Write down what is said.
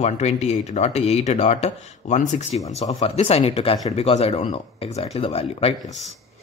128.8.161. So for this I need to calculate because I don't know exactly the value, right? Yes.